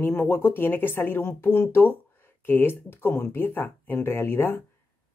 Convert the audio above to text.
Mismo hueco tiene que salir un punto que es como empieza en realidad.